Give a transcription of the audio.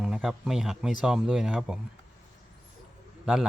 นะครับ ไม่หักไม่ซ่อมด้วยนะครับผม ด้านหลัง